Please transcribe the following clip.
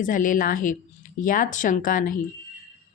झालेला आहे, यात शंका नाही.